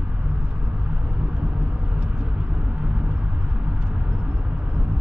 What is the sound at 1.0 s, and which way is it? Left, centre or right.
Vehicle, right.